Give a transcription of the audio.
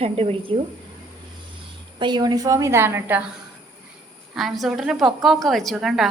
കണ്ടുപിടിക്കൂ. അപ്പോൾ യൂണിഫോം ഇതാണ് കേട്ടോ. ആൻസൂട്ടിന് പൊക്കമൊക്കെ വെച്ചു കണ്ടോ.